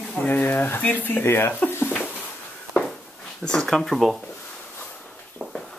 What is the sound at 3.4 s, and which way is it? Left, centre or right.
Speech, centre.